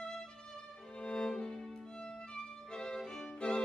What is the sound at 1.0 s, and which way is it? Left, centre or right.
Music, left.